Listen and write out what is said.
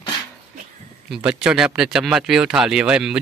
बच्चों ने अपने चम्मच भी उठा लिए भाई।